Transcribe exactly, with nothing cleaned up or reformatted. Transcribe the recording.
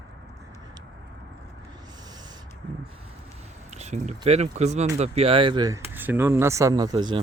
Şimdi benim kızmam da bir ayrı. Şimdi onu nasıl anlatacağım?